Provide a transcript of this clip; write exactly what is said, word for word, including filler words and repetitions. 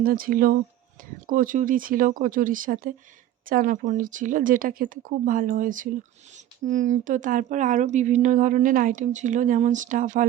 ছিল, কচুরি ছিল, কচুরির সাথে চানা পনির ছিল, যেটা খেতে খুব ভালো হয়েছিল। তো তারপর আরও বিভিন্ন ধরনের আইটেম ছিল, যেমন স্টাফ।